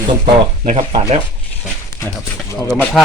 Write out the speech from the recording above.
ต้นตอนะครับปาดแล้ว นะครับเอาก็มาทา